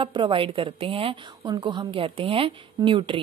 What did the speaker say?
Provide करते हैं उनको हम कहते हैं न्यूट्रिएंट।